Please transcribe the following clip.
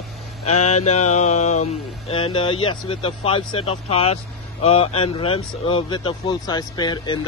And yes, with the 5 set of tires and rims with a full size spare in.